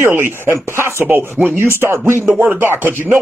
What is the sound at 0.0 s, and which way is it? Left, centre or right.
Speech, right.